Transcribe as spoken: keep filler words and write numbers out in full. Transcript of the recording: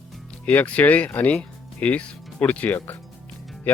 ही एक शेळी आणि ही पुढची एक.